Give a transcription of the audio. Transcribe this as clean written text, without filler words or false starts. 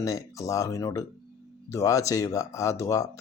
അള്ളാഹുവിനോട് ദുആ ചെയ്യുക. ആ ദുആ.